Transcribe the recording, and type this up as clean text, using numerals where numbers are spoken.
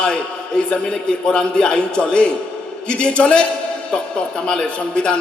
এই জমিনে কি কোরআন দিয়ে আইন চলে? কি দিয়ে চলে? ডক্টর কামালের সংবিধান।